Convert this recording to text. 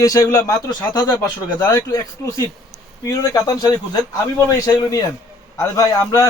এই শাড়িগুলো মাত্র 7500 টাকা। যারা একটু এক্সক্লুসিভ পিওরের কাতান শাড়ি খুঁজেন, আমি বলবো এই শাড়িগুলো নিয়ে নেন। আরে ভাই, আমরা